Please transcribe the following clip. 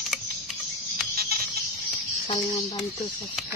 Saling membantu subscribe.